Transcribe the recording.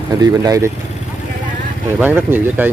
Đi bên đây đi. Thì bán rất nhiều trái cây.